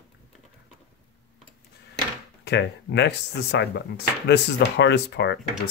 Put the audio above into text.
Okay, next the side buttons. This is the hardest part of this.